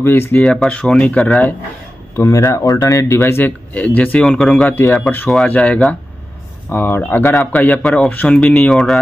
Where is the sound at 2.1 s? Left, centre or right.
Left.